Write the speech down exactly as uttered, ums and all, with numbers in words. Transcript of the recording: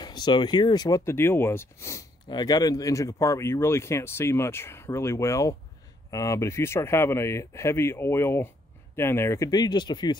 So here's what the deal was. I got into the engine compartment. You really can't see much really well. Uh, but if you start having a heavy oil down there, it could be just a few